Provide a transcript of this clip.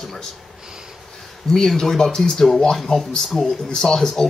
Me and Joey Bautista were walking home from school and we saw his old